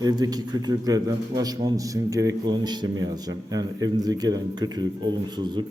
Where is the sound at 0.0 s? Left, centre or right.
Centre.